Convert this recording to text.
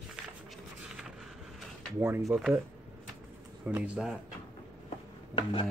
Warning booklet. Who needs that? And then